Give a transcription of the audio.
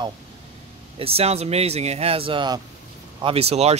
It sounds amazing. It has obviously large